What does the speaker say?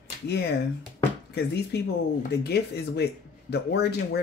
Yeah, because these people, the gift is with the origin where